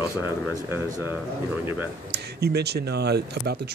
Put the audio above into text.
Also have them as you know, in your bag. You mentioned about the